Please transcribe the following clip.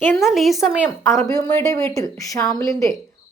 എന്നാൽ ഈ സമയം അറബിയുമ്മയുടെ വീട്ടിൽ ഷാമിലിന്റെ